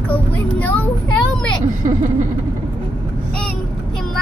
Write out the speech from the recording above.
With no helmet. And